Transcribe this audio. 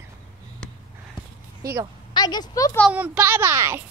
Here you go. I guess football went bye-bye.